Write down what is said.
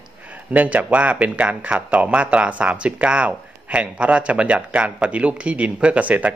เนื่องจากว่าเป็นการขัดต่อมาตรา 39 แห่งพระราชบัญญัติการปฏิรูปที่ดินเพื่อเกษตร